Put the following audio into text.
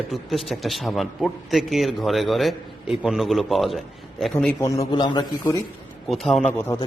Toothpaste, একটা সাবান, প্রত্যেকের ঘরে ঘরে এই পণ্যগুলো পাওয়া যায়। এখন এই পণ্যগুলো আমরা কি করি, কোথাও না কোথাও থেকে।